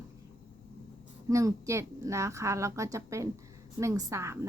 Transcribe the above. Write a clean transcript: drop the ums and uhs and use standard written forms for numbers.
17นะคะแล้วก็จะเป็น 13